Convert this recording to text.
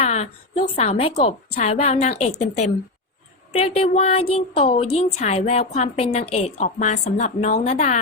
ลูกสาวแม่กบฉายแววนางเอกเต็มๆ เรียกได้ว่ายิ่งโตยิ่งฉายแววความเป็นนางเอกออกมาสำหรับน้องณดา